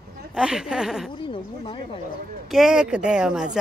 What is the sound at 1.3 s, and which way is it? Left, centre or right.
Speech, centre.